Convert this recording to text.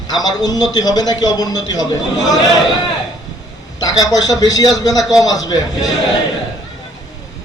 আমার উন্নতি হবে নাকি অবনতি হবে? টাকা পয়সা বেশি আসবে না কম আসবে?